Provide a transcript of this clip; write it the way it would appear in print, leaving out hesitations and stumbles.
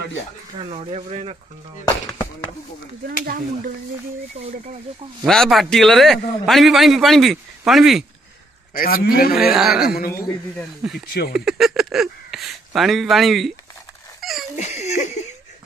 ନଡ଼ିଆ ପୁରା ଏଇନା ଖଣ୍ଡ। ଫାଟିଗଲା ରେ। ପାଣି ବି, ପାଣି ବି, ପାଣି ବି, ପାଣି ବି। କିଛି ହବନି। ପାଣି ବି, ପାଣି ବି।